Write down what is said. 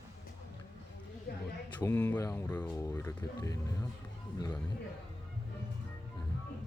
뭐 종 모양으로 이렇게 되어 있네요. 일감이.